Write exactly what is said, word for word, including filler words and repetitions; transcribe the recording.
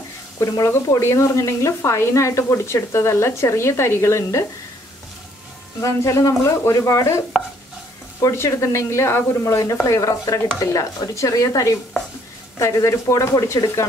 കുരുമുളക് പൊടി എന്ന് പറഞ്ഞിട്ടുണ്ടെങ്കിൽ ഫൈനായിട്ട് പൊടിച്ചെടുത്തതല്ല, ചെറിയ തരികളുണ്ട്. എന്താണെന്ന് വെച്ചാൽ നമ്മൾ ഒരുപാട് പൊടിച്ചെടുത്തിട്ടുണ്ടെങ്കിൽ ആ കുരുമുളകിൻ്റെ ഫ്ലേവർ അത്ര കിട്ടില്ല. ഒരു ചെറിയ തരി തരിതരിപ്പോടെ പൊടിച്ചെടുക്കുകയാണ്.